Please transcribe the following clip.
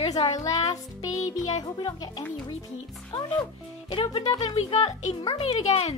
Here's our last baby. I hope we don't get any repeats. Oh no, it opened up and we got a mermaid again.